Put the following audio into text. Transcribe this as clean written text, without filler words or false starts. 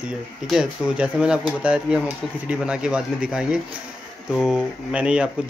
है, ठीक है। तो जैसा मैंने आपको बताया था कि हम आपको खिचड़ी बना के बाद में दिखाएंगे, तो मैंने ये आपको।